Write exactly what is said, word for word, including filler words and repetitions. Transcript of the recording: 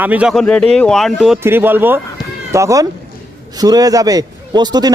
আমি যখন ready one two three বলবো তখন শুরু হয়ে যাবে। প্রস্তুতি।